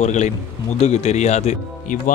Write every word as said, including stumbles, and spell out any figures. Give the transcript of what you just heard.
முதுகு தெரியாது. இவ்வாறு.